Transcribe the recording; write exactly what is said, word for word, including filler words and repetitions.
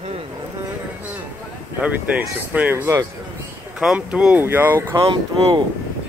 Everything Supreme. Look. Come through, yo. Come through.